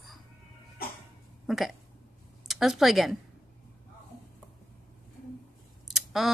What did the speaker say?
Okay, let's play again.